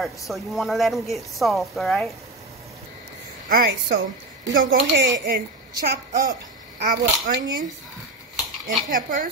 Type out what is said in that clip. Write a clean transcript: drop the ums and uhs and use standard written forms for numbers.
So you want to let them get soft, all right? All right, so we're going to go ahead and chop up our onions and peppers.